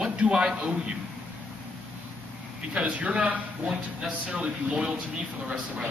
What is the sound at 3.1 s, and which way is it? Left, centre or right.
Speech, right.